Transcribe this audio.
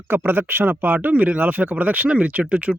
ప్రదక్షిణ పాటు మీరు 41 ప్రదక్షిణ మీరు చెట్టు చుట్టూ.